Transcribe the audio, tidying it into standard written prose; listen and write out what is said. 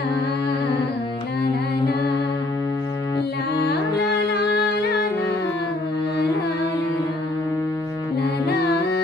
লা লা লা লা লা লা লা।